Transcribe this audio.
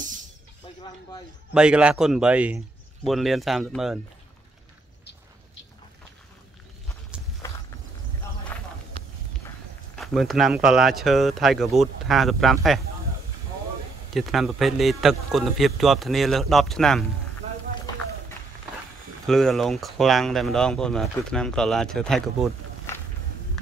3កន្លះគុណ8 4លាន30ម៉ឺន។ មើលថ្នាំក្រឡាឈើ Tiger Wood 55S ជាថ្នាំប្រភេទលាយទឹកគុណភាពជាប់ធានាលើស10ឆ្នាំភ្លឺរលោងខ្លាំងតែម្ដងបងប្អូនបាទគឺថ្នាំក្រឡាឈើ Tiger Wood។